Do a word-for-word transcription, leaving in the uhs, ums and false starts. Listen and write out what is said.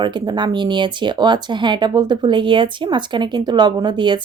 কিন্তু নামিয়ে নিয়েছি। ও আচ্ছা হ্যাঁ, এটা বলতে ভুলে গিয়েছি, মাঝখানে কিন্তু লবণও দিয়েছি।